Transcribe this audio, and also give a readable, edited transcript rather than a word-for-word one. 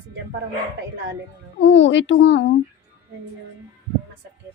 Diyan parang may pailalim, no? Oo, ito nga oh. Yan yun. Ang masakit.